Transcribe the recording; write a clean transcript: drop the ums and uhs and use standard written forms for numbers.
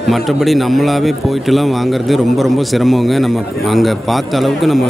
மற்றபடி நம்மளாவே போயிட்டுலாம் வாங்குறது ரொம்ப ரொம்ப சிரமங்க. நம்ம அங்கே பார்த்த அளவுக்கு நம்ம.